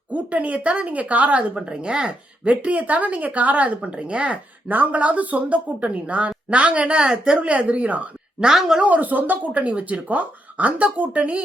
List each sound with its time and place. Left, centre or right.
0.1 s speech: right
1.6 s speech: right
2.5 s speech: right
3.8 s speech: right
7.4 s speech: right
8.8 s speech: right